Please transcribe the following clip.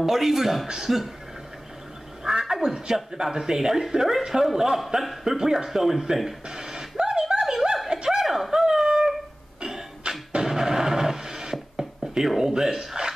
Or even ducks. I was just about to say that. Are you serious? Totally. Oh, that's spooky. We are so in sync. Mommy, Mommy, look, a turtle. Hello. Here, hold this.